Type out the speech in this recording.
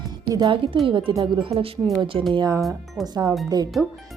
ಇದಾಗಿತ್ತು ಇವತ್ತಿನ ಗೃಹಲಕ್ಷ್ಮಿ ಯೋಜನೆಯ ಹೊಸ ಅಪ್ಡೇಟು.